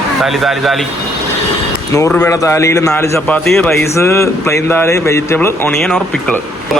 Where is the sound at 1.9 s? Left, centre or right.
Centre.